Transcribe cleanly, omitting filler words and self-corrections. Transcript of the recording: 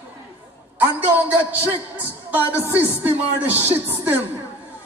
And don't get tricked by the system or the shit system.